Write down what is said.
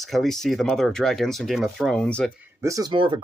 Khaleesi, the Mother of Dragons from Game of Thrones. This is more of a